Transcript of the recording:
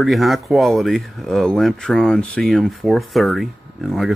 Pretty high quality Lamptron CM430, and like I